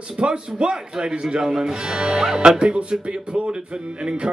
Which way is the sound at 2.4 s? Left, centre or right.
Right.